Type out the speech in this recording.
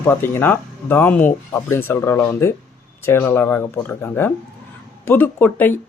பார்த்தீங்கன்னா தாமு அப்படின்னு சொல்கிறவளை வந்து செயலாளராக போட்டிருக்காங்க. புதுக்கோட்டை.